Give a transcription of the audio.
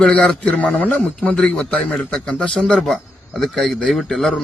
ಬೆಳೆಗಾರ ತೀರ್ಮಾನವನ್ನ ಮುಖ್ಯಮಂತ್ರಿಗೆ ಒತ್ತಾಯ ಮಾಡಿರ್ತಕ್ಕಂಥ ಸಂದರ್ಭ. ಅದಕ್ಕಾಗಿ ದಯವಿಟ್ಟು ಎಲ್ಲರೂ.